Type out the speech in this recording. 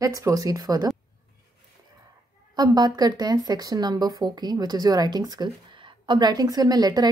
Let's proceed further. अब बात करते हैं सेक्शन नंबर 4 की, which is your writing skill. अब राइटिंग स्किल में लेटर।